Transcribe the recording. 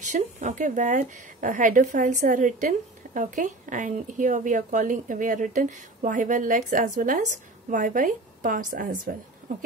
Okay, where header files are written. Okay, and here we are written yylex as well as yyparse as well. Okay.